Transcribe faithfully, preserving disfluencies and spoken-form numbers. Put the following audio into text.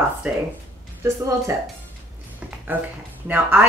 Frosting. Just a little tip. Okay, now I